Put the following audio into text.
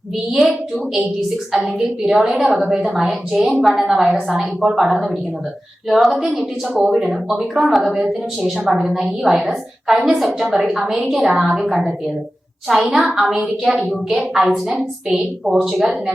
BA.2.86 അല്ലെങ്കിൽ പിരോളയുടെ വകഭേദമായ JN.1 എന്ന വൈറസാണ് ഇപ്പോൾ പടർന്നു പിടിക്കുന്നത്. ലോകത്തെ ഞെട്ടിച്ച കോവിഡിനും ഒമിക്രോൺ വകഭേദത്തിനും ശേഷം പടരുന്ന ഈ വൈറസ് കഴിഞ്ഞ സെപ്റ്റംബറിൽ അമേരിക്കയിലാണ് ആദ്യം കണ്ടെത്തിയത്. China, America, UK, Iceland, Spain, Portugal,